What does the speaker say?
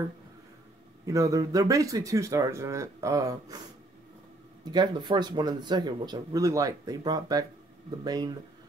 You know, they're basically two stars in it. The guy from the first one and the second, which I really like. They brought back the main.